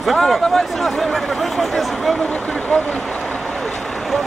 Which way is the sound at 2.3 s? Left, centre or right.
Left.